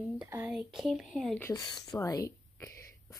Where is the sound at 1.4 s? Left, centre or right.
Left.